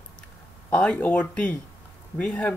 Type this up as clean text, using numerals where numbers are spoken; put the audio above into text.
I over T, we have